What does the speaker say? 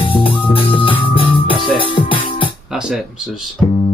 That's it. That's it. So